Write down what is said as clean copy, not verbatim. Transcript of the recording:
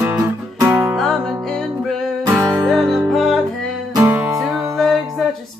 I'm an inbred and a pothead, two legs that you